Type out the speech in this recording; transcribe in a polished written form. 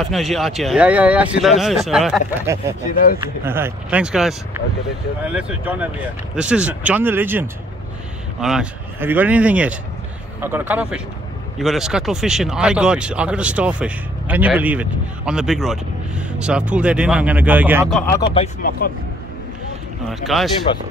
Knows you're out here. Yeah, she knows. Knows, all right. She knows. All right. Thanks, guys. Okay, then, cheers. This is John over here. This is John the legend. All right. Have you got anything yet? I got a cuttlefish. You got a scuttlefish, and I got a starfish. Can you believe it? On the big rod. So I've pulled that in. I'm going to go again. I got bait for my cod. All right, guys.